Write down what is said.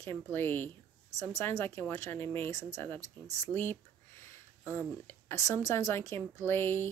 Can play. Sometimes I can watch anime, sometimes I can sleep. Sometimes I can play.